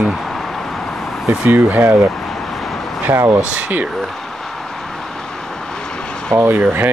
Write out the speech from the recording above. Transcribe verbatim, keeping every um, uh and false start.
If you had a palace here, all your